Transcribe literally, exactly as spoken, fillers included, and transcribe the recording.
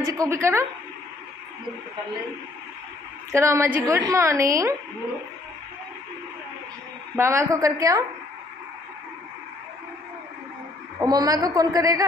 जी को भी करो, करो अम्मा जी गुड मॉर्निंग। बाबा को करके आओ। और मम्मा को कौन करेगा?